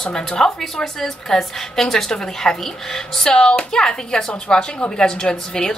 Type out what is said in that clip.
Mental health resources, because things are still really heavy. So yeah, thank you guys so much for watching. Hope you guys enjoyed this video.